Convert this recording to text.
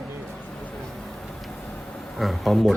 พอหมด